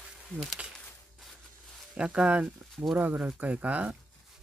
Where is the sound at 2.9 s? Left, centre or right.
Right.